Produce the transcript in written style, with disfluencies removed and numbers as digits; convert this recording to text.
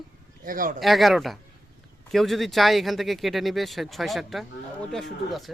11টা। 11টা। কেউ যদি চায় এখান থেকে কেটে নিবে 6-7টা, ওইটা সুযোগ আছে।